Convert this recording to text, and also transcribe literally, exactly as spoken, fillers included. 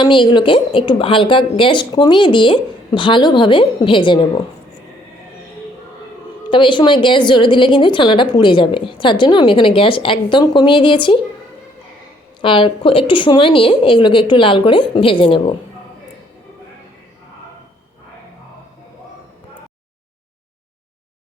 আমি এগুলোকে একটু হালকা গ্যাস কমিয়ে দিয়ে ভালোভাবে ভেজে নেব। তবে এই সময় গ্যাস জোরে দিলে কিন্তু ছানাটা পুড়ে যাবে, তার জন্য আমি এখানে গ্যাস একদম কমিয়ে দিয়েছি। আর একটু সময় নিয়ে এগুলোকে একটু লাল করে ভেজে নেব।